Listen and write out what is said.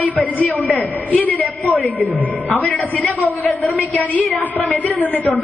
പരിചയമുണ്ട്. ഇതിലെപ്പോഴെങ്കിലും അവരുടെ സിനഗോഗുകൾ നിർമ്മിക്കാൻ ഈ രാഷ്ട്രം എതിര് നിന്നിട്ടുണ്ടോ?